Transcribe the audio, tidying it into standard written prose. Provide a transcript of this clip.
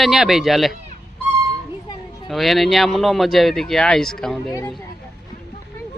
ન્યા બે ચાલે. હવે એને ન્યા ન મજા આવી હતી કે આ હિસકામાં બેવું.